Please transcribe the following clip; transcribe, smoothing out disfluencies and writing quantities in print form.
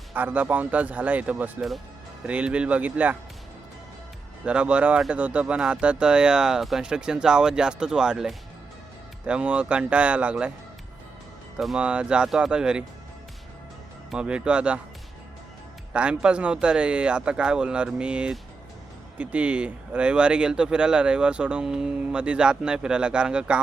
अर्धा पाऊण तास झाला इथं बसलेलो. रील बिल बघितल्या, जरा बरं वाटत होतं, पण आता तर या कन्स्ट्रक्शनचा आवाज जास्तच वाढला आहे, त्यामुळं कंटाळा यायला लागला आहे. तर मग जातो आता घरी, मग भेटू आता. टाइमपास नव्हता रे, आता काय बोलणार मी. किती रविवारी गेलतो फिरायला, रविवार सोडून मध्ये जात नाही फिरायला, कारण का काम.